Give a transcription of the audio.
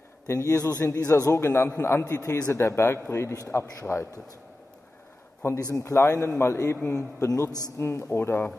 Den Jesus in dieser sogenannten Antithese der Bergpredigt abschreitet. Von diesem kleinen, mal eben benutzten oder